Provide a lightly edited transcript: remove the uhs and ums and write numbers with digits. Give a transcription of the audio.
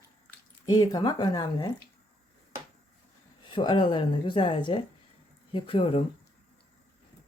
İyi yıkamak önemli. Şu aralarını güzelce yıkıyorum.